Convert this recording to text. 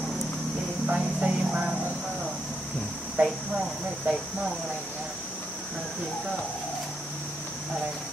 เซไปเซมาแล้วก็ เตะมั่งไม่เตะมั่งอะไรเงี้ย บางทีก็ อะไร